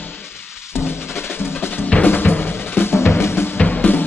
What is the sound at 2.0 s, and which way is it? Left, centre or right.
Drum, left.